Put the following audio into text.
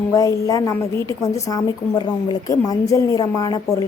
இல்லை நம்ம வீட்டுக்கு வந்து சாமி கும்பிட்றவங்களுக்கு மஞ்சள் நிறமான பொருள்.